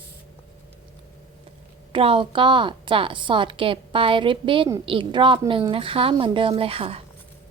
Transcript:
เราก็จะสอดเก็บปลายริบบิ้นอีกรอบหนึ่งนะคะ เหมือนเดิมเลยค่ะ